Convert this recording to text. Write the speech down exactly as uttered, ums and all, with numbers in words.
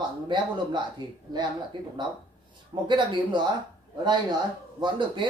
Bạn bé volume lại thì len lại tiếp tục đóng. Một cái đặc điểm nữa ở đây nữa vẫn được tế.